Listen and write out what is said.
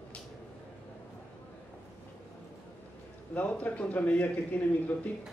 La otra contramedida que tiene MikroTik